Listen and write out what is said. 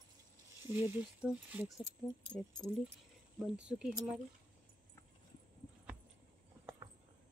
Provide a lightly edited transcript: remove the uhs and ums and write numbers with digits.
ये दोस्तों देख सकते हो एक पुली बन चुकी हमारी।